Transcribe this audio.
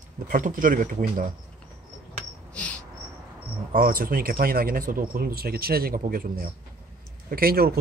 근데 발톱 부절이 몇 개 보인다. 아, 제 손이 개판이 나긴 했어도 고슴도치 이렇게 친해지니까 보기가 좋네요. 개인적으로.